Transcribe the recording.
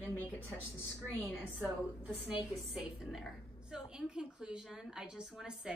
Make it touch the screen, and so the snake is safe in there. So in conclusion, I just want to say